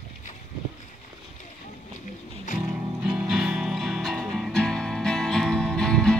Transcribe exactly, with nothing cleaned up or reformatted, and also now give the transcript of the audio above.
(no speech)